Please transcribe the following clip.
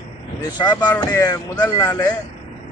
இது ஷாபானுடைய முதல் நாள்.